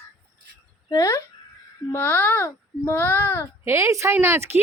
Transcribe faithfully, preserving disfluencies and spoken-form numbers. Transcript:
হ্যাঁ মা, মা। এই সাইনাজ, কি?